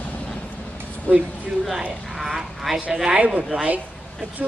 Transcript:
Would you like, I said I would like. And